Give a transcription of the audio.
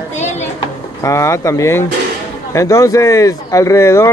Tele. Ah, también. Entonces, alrededor.